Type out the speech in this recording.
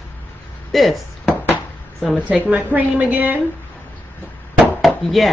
This. So I'm going to take my cream again. Yes.